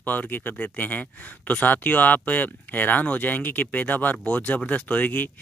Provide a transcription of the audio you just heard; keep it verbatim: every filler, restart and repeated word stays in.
Power की कर देते हैं तो साथियों आप हैरान हो जाएंगे कि पैदावार बहुत ज़बरदस्त होएगी।